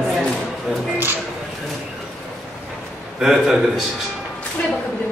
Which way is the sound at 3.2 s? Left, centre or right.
Centre.